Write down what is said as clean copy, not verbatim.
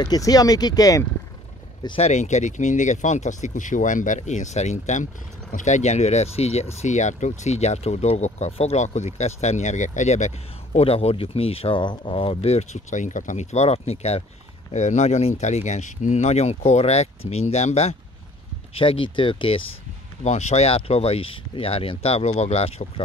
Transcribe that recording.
Szia, Mikikém! Szerénykedik mindig, egy fantasztikus jó ember, én szerintem. Most egyenlőre szíjgyártó dolgokkal foglalkozik, westernnyergek, egyebek. Oda hordjuk mi is a bőrcuccainkat, amit varatni kell. Nagyon intelligens, nagyon korrekt mindenbe, segítőkész, van saját lova is, jár ilyen távlovaglásokra.